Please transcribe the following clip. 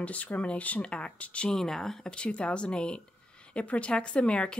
Discrimination Act, GINA, of 2008. It protects Americans.